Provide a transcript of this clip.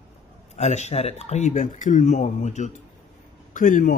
على الشارع تقريبا في كل مول موجود، كل مول.